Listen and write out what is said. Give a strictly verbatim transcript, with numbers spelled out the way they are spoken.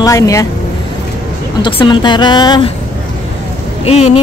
Online ya. Untuk sementara ini.